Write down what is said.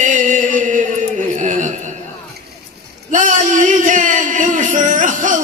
那一天都是好。